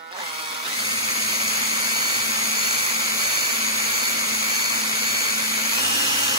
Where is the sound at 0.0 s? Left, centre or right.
Centre.